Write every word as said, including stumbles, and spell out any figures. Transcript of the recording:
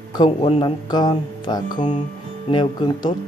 Không uốn nắn con và không nêu gương tốt.